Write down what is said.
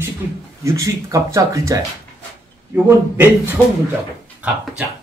60갑자 글자야. 요건 맨 처음 글자고 갑자.